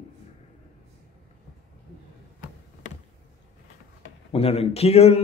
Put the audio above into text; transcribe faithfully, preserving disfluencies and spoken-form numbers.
오늘은 길을.